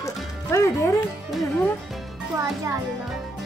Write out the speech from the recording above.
Fai vedere? Fai vedere? Qua giallo.